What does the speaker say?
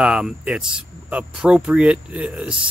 It's appropriate.